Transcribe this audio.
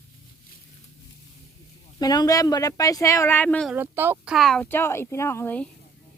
แม่น้องเดือนบ่ได้ไปแซวลายมือรถตกข่าวจ้อยพี่น้องเอ้ย